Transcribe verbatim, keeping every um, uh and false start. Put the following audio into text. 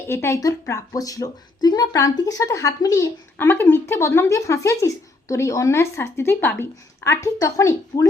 এটাই তোর প্রাপ্য ছিল। তুই কিনা প্রান্তিকের সাথে হাত মিলিয়ে আমাকে মিথ্যে বদনাম দিয়ে ফাঁসিয়েছিস, তোর এই অন্যায়ের শাস্তি তুই পাবি। আর ঠিক তখনই পুলিশ।